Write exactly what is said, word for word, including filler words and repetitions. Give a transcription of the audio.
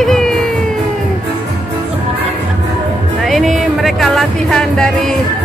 Nah, ini mereka latihan dari.